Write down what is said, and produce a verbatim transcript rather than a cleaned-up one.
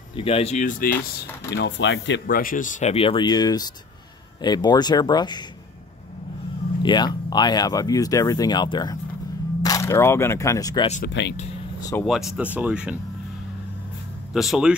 You guys use these, you know, flag tip brushes? Have you ever used a boar's hair brush? Yeah, I have. I've used everything out there. They're all gonna kinda scratch the paint. So what's the solution? The solution